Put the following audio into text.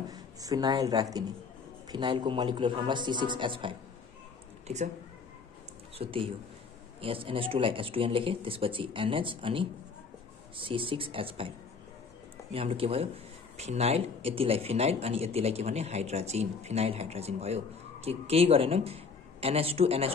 Phenyl राखिदिने। फिनाइलको molecular formula C6H5, ठिक छ। सो त्यही हो, NH2लाई H2N लेखेँ, त्यसपछि NH अनि C6H5। यो हाम्रो के भयो? फिनाइल, यतिलाई फिनाइल अनि यतिलाई के भने hydrazine, phenyl hydrazine भयो। केही गरेनौँ, NH2 NH।